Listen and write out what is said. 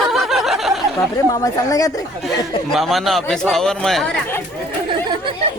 बापरे, मामा चालला का रे? मामाना ऑफिस पावर मैं.